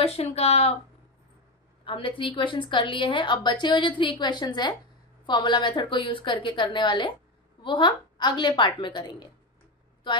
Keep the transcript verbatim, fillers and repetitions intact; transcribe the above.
Question का हमने three questions कर लिए हैं। अब बचे हुए जो थ्री क्वेश्चंस हैं फॉर्मूला मेथड को यूज करके करने वाले, वो हम अगले पार्ट में करेंगे। तो।